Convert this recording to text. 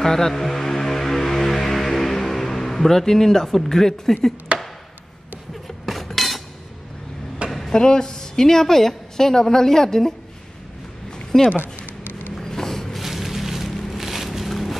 Karat. Berarti ini ndak food grade nih. Terus ini apa ya? Saya ndak pernah lihat ini. Ini apa?